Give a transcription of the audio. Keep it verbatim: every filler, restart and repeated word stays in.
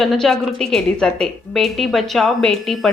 जनजागृती केली जाते. बेटी बचाव बेटी.